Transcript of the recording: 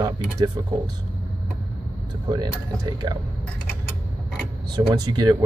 Not be difficult to put in and take out. So once you get it